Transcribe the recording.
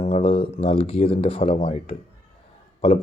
നൽകിയതിൻ്റെ ഫലമായിട്ട്.